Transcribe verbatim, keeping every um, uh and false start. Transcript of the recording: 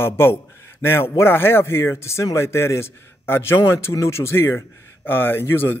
uh, bolt. Now, what I have here to simulate that is I join two neutrals here uh, and use a